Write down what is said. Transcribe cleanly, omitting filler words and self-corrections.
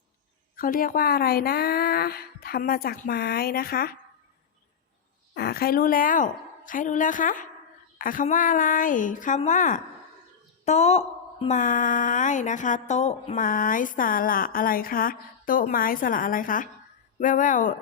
เขาเรียกว่าอะไรนะทำมาจากไม้นะคะ ใครรู้แล้ว ใครรู้แล้วคะคำว่าอะไรคำว่า โต๊ะไม้นะคะ โต๊ะไม้สระอะไรคะ โต๊ะไม้สระอะไรคะ แววแวว